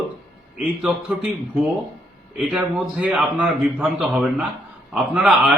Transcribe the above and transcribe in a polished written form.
এই তথ্যটি ভুয়ো, এটার মধ্যে আপনারা বিভ্রান্ত হবেন না। আপনারা।